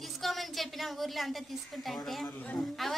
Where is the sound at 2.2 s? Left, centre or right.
Left.